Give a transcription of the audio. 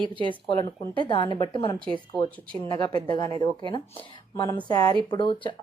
చేసుకోవాలనుకుంటే దాన్ని బట్టి మనం చేసుకోవచ్చు, చిన్నగా పెద్దగా అనేది, ఓకేనా. మనం శారీ ఇప్పుడు.